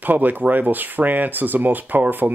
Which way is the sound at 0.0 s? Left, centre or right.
Right.